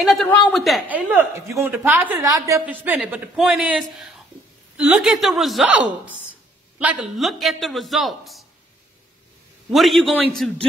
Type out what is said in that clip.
Ain't nothing wrong with that. Hey, look, if you're going to deposit it, I'll definitely spend it. But the point is, look at the results. Like, look at the results. What are you going to do?